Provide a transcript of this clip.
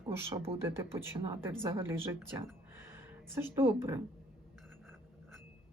Будете починати взагалі життя. Це ж добре.